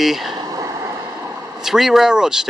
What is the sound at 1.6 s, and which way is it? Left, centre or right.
Speech, centre.